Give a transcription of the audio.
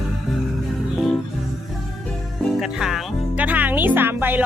นี่กระถาง กระถางนี่3ใบ